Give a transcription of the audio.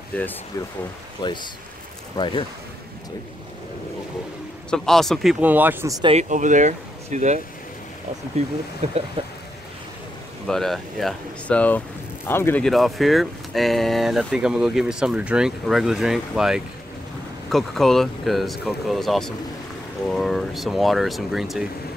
This beautiful place right here. See? Cool, cool. Some awesome people in Washington State over there. See that? Awesome people. But yeah, so I'm gonna get off here, and I think I'm gonna go get me something to drink, a regular drink like Coca-Cola, because Coca-Cola is awesome, or some water or some green tea.